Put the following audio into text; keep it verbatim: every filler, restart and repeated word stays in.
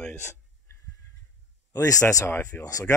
At least that's how I feel. So guys,